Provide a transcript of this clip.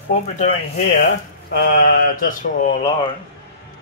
What we're doing here, just for Lauren,